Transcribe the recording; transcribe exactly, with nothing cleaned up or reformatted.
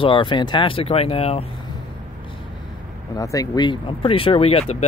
Are fantastic right now. And I think we, I'm pretty sure we got the best.